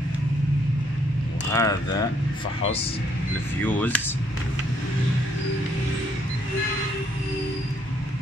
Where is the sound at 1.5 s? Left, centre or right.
Centre.